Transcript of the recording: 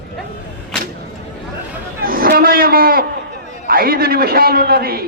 సమయము 5 నిమిషాలున్నది.